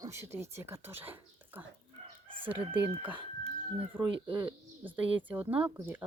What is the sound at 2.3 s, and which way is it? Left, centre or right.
Chicken, right.